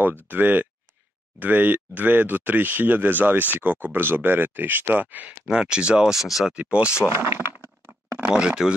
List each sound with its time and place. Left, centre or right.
0.0 s speech: right
5.5 s speech: centre
6.1 s speech: centre
6.5 s speech: centre
7.1 s crack: right
8.3 s speech: centre